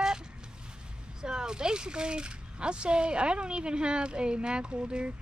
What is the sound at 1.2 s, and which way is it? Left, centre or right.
Speech, right.